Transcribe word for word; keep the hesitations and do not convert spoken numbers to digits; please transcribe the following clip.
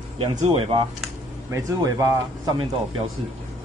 两只尾巴，每只尾巴上面都有标示。